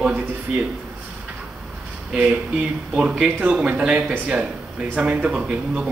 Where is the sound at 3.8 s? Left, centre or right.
Centre.